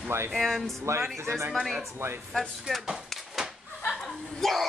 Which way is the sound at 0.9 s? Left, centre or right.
Right.